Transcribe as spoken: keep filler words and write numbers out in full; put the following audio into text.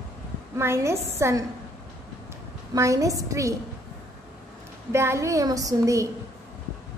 Minus sun minus tree value ఏమొస్తుంది?